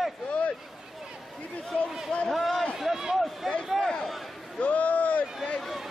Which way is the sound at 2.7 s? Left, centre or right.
Centre.